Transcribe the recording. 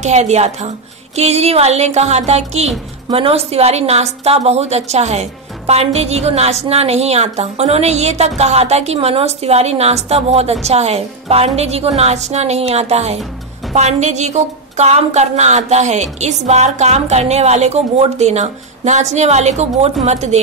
कह दिया था। केजरीवाल ने कहा था कि मनोज तिवारी नाचता बहुत अच्छा है, पांडे जी को नाचना नहीं आता। उन्होंने ये तक कहा था कि मनोज तिवारी नाचता बहुत अच्छा है, पांडे जी को नाचना नहीं आता है, पांडे जी को काम करना आता है। इस बार काम करने वाले को वोट देना, नाचने वाले को वोट मत देना।